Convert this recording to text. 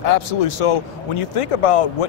Absolutely. So when you think about what